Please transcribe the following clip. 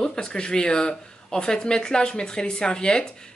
Parce que je vais en fait mettre là, je mettrai les serviettes.